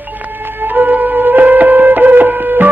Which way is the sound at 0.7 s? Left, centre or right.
Right.